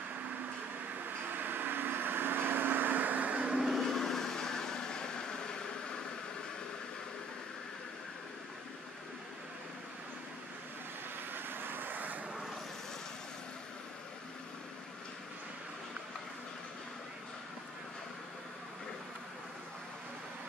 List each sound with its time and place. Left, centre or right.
1.0 s vehicle: right
3.5 s vehicle: centre
3.8 s vehicle: centre
11.3 s vehicle: right